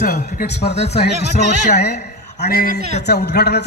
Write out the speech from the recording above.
Cricket स्पर्धेचं हे दुसरं वर्ष आहे आणि त्याचा उद्घाटनाचा.